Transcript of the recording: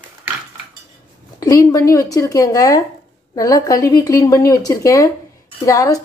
Clean பண்ணி வச்சுருக்கேங்க. நல்லா கழுவி க்ளீன் பண்ணி வச்சுருக்கேன். இதை அரை.